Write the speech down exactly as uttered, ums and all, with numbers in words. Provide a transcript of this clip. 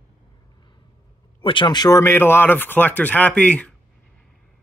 which I'm sure made a lot of collectors happy.